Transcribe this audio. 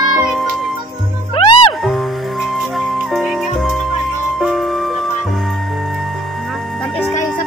Tapos tayo sa